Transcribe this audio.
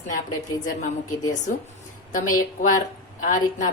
આપણે ફ્રીઝરમાં મૂકી દેશું. તમે એકવાર આ રીતના.